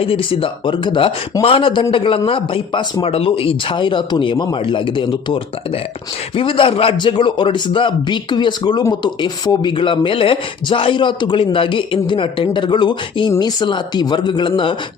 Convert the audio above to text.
ಕಾಯ್ದಿರಿಸಿದ ವರ್ಗದ ಮಾನದಂಡಗಳನ್ನು ಬೈಪಾಸ್ ಮಾಡಲು ಈ ಜಾಹೀರಾತು ನಿಯಮ ಮಾಡಲಾಗಿದೆ ಎಂದು ತೋರ್ತಾ ಇದೆ. ವಿವಿಧ ರಾಜ್ಯಗಳು ಹೊರಡಿಸಿದ ಬಿಕ್ಯೂಎಸ್ಗಳು ಮತ್ತು ಎಫ್ಒಬಿಗಳ ಮೇಲೆ ಜಾಹೀರಾತುಗಳಿಂದಾಗಿ ಇಂದಿನ ಟೆಂಡರ್ಗಳು ಈ ಮೀಸಲಾತಿ ವರ್ಗಗಳನ್ನು.